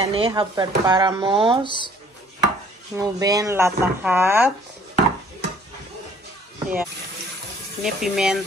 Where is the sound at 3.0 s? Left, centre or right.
Centre.